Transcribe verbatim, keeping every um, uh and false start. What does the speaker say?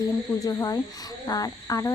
দিন পুজো হয়। আর আরও।